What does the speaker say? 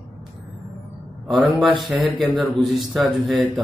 औरंगाबाद शहर के अंदर गुज़िश्ता जो है।